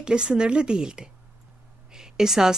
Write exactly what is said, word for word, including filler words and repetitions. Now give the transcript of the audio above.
Sınırlı değildi. Esas.